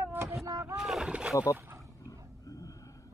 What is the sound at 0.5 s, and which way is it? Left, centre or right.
Boat, right.